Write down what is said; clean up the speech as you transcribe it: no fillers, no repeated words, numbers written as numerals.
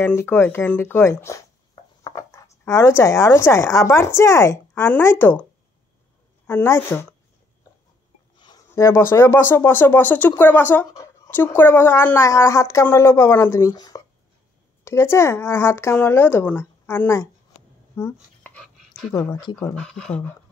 Candy কই, candy কই? আরও চাই, আরও চাই, আবার চাই। আর নাই তো, আর নাই তো। এবার বসো, এবার বসো, বসো, বসো, চুপ করে বসো, চুপ করে বসো। আর নাই, আর হাত কামড়ালেও পাবা না তুমি, ঠিক আছে? আর হাত কামড়ালেও দেবো না, আর নাই। কী করবা, কী করবা, কী করবা?